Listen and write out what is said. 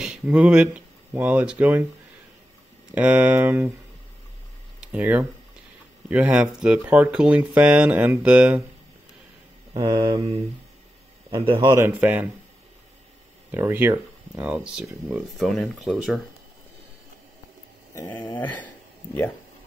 Move it while it's going. Here you go. You have the part cooling fan and the Hotend fan. They're over here. Now let's see if we can move the phone in closer. Yeah.